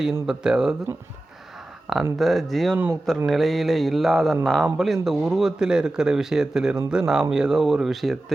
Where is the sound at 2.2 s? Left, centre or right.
Centre.